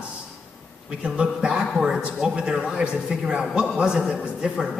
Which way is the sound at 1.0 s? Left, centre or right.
Centre.